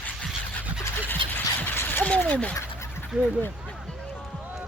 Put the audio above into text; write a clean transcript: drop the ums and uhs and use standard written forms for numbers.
어머, 어머, 어머. 왜, 왜?